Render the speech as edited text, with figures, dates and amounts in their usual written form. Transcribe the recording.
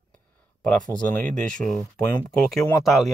Parafusando aí, deixo, coloquei uma talinha.